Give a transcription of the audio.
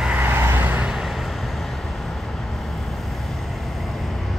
(no speech)